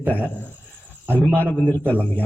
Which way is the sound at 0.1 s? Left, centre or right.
Left.